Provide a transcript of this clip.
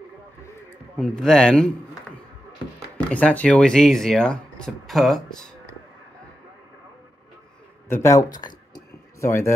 And then it's actually always easier to put the belt, sorry,